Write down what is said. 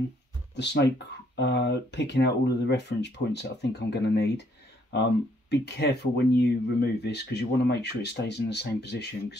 The snake picking out all of the reference points that I think I'm going to need. Be careful when you remove this because you want to make sure it stays in the same position, because